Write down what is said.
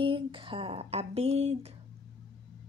A big.